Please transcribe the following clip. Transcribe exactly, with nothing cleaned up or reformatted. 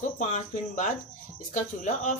को पाँच मिनट बाद इसका चूल्हा ऑफ।